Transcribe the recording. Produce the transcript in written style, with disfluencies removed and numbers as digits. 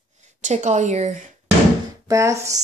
Check all your baths.